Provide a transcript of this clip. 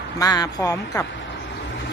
มาพร้อมกับ